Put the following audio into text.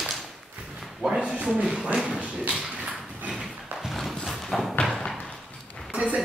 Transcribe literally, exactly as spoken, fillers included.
Why is there so many clanking shit?